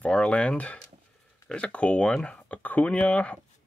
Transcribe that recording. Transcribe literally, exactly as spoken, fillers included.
Varland. There's a cool one. Acuna.